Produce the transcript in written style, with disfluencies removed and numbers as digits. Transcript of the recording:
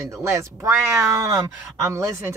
to Les Brown. I'm listening to